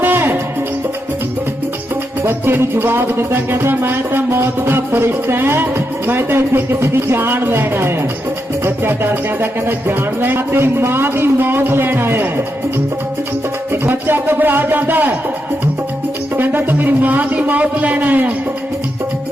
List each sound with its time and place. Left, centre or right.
0.0 s music: right
2.2 s music: right
13.8 s a man's voice: right
16.4 s a man's voice: right